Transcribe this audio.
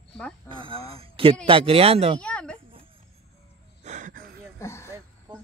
¿Va? Ajá. ¿Qué está criando?